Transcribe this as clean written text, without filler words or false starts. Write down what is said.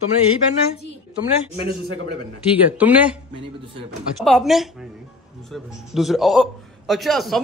तुमने यही पहनना है? तुमने? मैंने दूसरे कपड़े पहनना है। ठीक है, तुमने? मैंने भी दूसरे पहनना। अच्छा, आपने? नहीं, दूसरे पहनना। दूसरे। ओ, अच्छा, सब।